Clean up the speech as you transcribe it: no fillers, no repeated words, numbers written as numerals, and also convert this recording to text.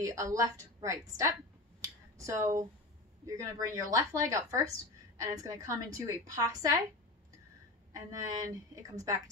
A left-right step. So you're going to bring your left leg up first, and it's going to come into a passe, and then it comes back.